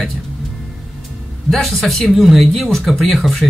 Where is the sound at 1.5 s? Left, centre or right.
Centre.